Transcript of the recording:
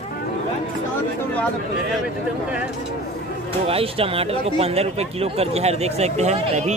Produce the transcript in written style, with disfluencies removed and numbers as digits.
तो गाइस टमाटर को 15 रुपए किलो कर दिया है, देख सकते हैं। तभी।